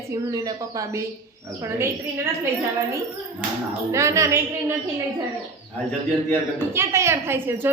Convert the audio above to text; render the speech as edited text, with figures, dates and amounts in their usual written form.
હું ને એના પપ્પા બે. પણ નૈત્રીને નથી લઈ જવાની. ના ના, આવું. ના ના, નૈત્રી નથી લઈ જવાની. હાલ જલ્દી તૈયાર કરી દે. ઈ ક્યાં તૈયાર થાય છે? જો.